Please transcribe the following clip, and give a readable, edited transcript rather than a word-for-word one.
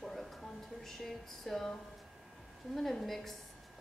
For a contour shade, so I'm gonna mix